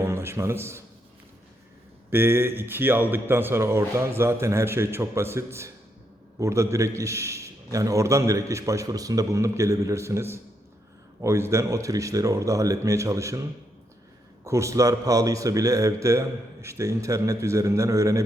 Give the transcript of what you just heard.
Yoğunlaşmanız. B2'yi aldıktan sonra oradan zaten her şey çok basit. Burada direkt iş, yani oradan direkt iş başvurusunda bulunup gelebilirsiniz. O yüzden o tür işleri orada halletmeye çalışın. Kurslar pahalıysa bile evde işte internet üzerinden öğrenebilirsiniz.